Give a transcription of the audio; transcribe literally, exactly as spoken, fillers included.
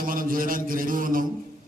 మనం చేయడానికి రెడీ ఉన్నాం.